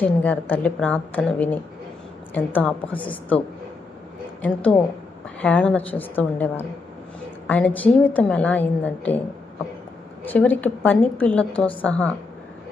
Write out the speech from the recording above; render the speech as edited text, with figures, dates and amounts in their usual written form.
గారు తల్లి ప్రార్థన విని ఎంతో అపహసిస్తూ, ఎంతో హేళన చేస్తూ ఉండేవారు. ఆయన జీవితం ఎలా అయిందంటే, చివరికి పని పిల్లతో సహా.